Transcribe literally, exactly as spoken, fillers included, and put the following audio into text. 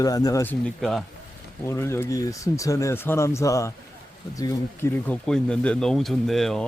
안녕하십니까. 오늘 여기 순천의 선암사 지금 길을 걷고 있는데 너무 좋네요.